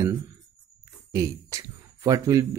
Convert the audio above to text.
8. What will